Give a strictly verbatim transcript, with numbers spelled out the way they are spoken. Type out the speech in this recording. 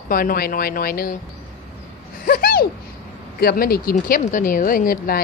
หน่อยหน่อยหน่อยหน่อยนึง เกือบไม่ได้กินเข้มตัวนี้เอ้ยเงือดไหล